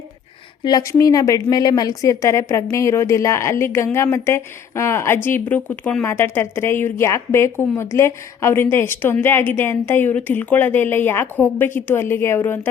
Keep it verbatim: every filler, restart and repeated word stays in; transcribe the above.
ಲಕ್ಷ್ಮೀನ bed ಮೇಲೆ ಮಲಗಿಸಿರ್ತಾರೆ, ಪ್ರಜ್ಞೆ ಇರೋದಿಲ್ಲ. ಅಲ್ಲಿ ಗಂಗಾ ಮತ್ತು ಅಜ್ಜಿ ಇಬ್ಬರು ಕೂತ್ಕೊಂಡು ಮಾತಾಡ್ತಾ ಇರ್ತಾರೆ. ಇವ್ರಿಗೆ ಯಾಕೆ ಬೇಕು, ಮೊದಲೇ ಅವರಿಂದ ಎಷ್ಟು ತೊಂದರೆ ಆಗಿದೆ ಅಂತ ಇವರು ತಿಳ್ಕೊಳ್ಳೋದೇ ಇಲ್ಲ, ಯಾಕೆ ಹೋಗಬೇಕಿತ್ತು ಅಲ್ಲಿಗೆ ಅವರು ಅಂತ.